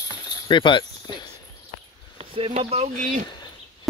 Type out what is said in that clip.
Great putt. Thanks. Save my bogey.